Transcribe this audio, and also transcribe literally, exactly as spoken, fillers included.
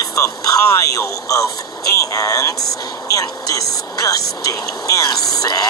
If a pile of ants and disgusting insects.